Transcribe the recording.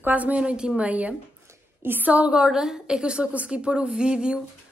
Quase meia-noite e meia. E só agora é que eu estou a conseguir pôr o vídeo.